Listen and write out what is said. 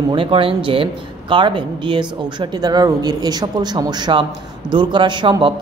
মনে করেন যে কার্বেন ডিএস ঔষধটি দ্বারা রোগীর এ সকল সমস্যা দূর করা সম্ভব।